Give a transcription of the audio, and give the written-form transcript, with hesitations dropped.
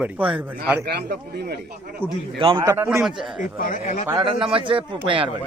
পয়ের বাড়ি। আর গ্রামটা পুরি। গ্রামটা পুরি। পাড়াটার নাম হচ্ছে পয়ার বাড়ি।